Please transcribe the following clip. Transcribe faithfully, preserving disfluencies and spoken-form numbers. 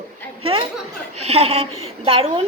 হ্যাঁ হ্যাঁ, দারুণ।